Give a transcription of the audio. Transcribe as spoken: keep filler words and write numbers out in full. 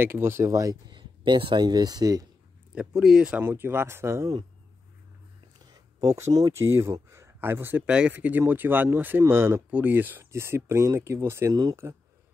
É que você vai pensar em vencer? É por isso, a motivação, poucos motivam. Aí você pega e fica desmotivado numa semana. Por isso, disciplina que você nunca.